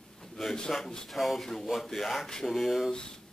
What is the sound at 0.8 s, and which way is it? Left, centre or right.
Speech, left.